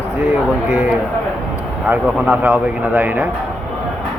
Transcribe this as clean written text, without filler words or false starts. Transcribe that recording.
এবং কি আর কখন আসা হবে কিনা জানি না।